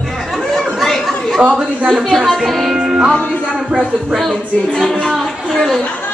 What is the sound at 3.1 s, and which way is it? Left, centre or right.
Speech, left.